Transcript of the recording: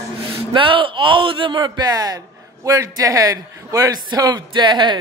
No, all of them are bad. We're dead. We're so dead.